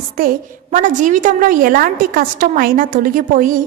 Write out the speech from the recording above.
మన జీవితంలో ఎలాంటి కష్టం అయినా తొలగిపోయి.